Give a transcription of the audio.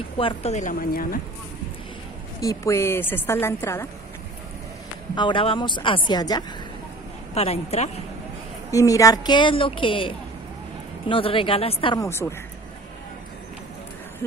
Cuarto de la mañana y pues esta es la entrada. Ahora vamos hacia allá para entrar y mirar qué es lo que nos regala esta hermosura.